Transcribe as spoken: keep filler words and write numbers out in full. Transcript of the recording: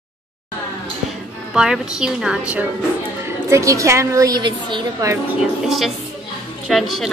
Barbecue nachos. It's like you can't really even see the barbecue. It's just drenched in.